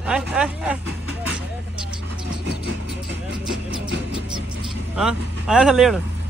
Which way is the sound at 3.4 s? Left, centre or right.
Centre.